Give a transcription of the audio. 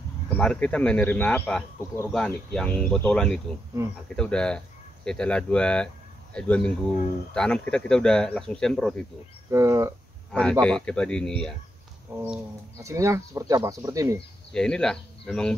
Kemarin kita menerima apa? Pupuk organik yang botolan itu. Nah, kita udah setelah 2 minggu tanam kita udah langsung semprot itu ke padi Bapak? Ke padi ini ya. Oh, hasilnya seperti apa? Seperti ini? Ya inilah memang.